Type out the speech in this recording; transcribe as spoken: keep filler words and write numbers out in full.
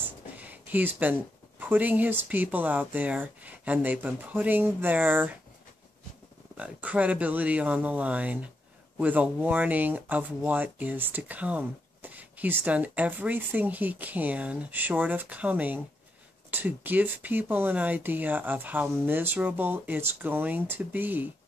He's been putting his people out there, and they've been putting their credibility on the line with a warning of what is to come. He's done everything he can, short of coming, to give people an idea of how miserable it's going to be.